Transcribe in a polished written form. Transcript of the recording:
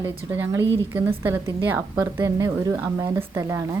ആലോചിച്ചിട്ട് ഞങ്ങൾ ഈ ഇരിക്കുന്ന സ്ഥലത്തിന്റെ അപ്പുറത്ത് തന്നെ ഒരു അമ്മേന്റെ സ്ഥലമാണ്.